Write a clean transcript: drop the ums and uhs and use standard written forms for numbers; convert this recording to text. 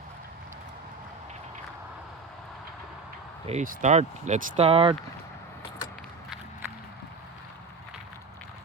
Okay, start. Let's start.